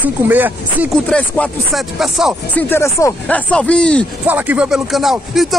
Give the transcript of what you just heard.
565347. Pessoal, se interessou, é só vir. Fala que veio pelo canal. Então.